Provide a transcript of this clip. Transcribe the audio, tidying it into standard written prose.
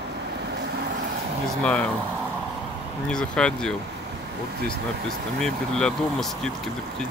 Не знаю, не заходил. Вот здесь написано: мебель для дома, скидки до